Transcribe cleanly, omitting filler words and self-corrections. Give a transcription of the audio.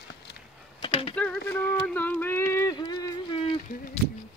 I'm surfing on the lake.